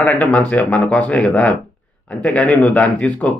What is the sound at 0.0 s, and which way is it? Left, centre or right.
Speech, left.